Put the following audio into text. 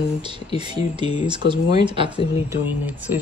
A few days because we weren't actively doing it. So it's